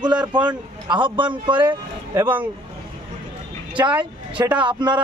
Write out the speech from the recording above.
Popular front আহ্বান করে এবং চায়, সেটা আপনারা।